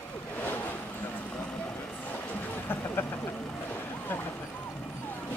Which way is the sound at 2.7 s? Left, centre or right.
Left.